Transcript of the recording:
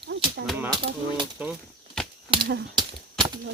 Mama, toob.